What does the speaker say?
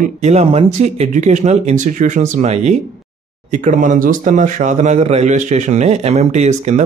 ఇలా మంచి educational institutions ఉన్నాయి. ఇక్కడ మనం చూస్తున్న షాద్నగర్ రైల్వే స్టేషన్ నే MMTS కింద.